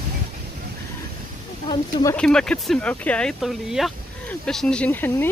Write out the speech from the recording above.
هانتوما كما كتسمعوا كيعيطوا ليا باش نجي نحني.